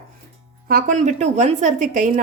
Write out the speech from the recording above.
ಹಾಕೊಂಡ್ಬಿಟ್ಟು ಒಂದು ಸರ್ತಿ ಕೈನ.